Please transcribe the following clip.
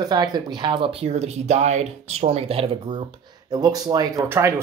The fact that we have up here that he died storming at the head of a group, it looks like, or tried to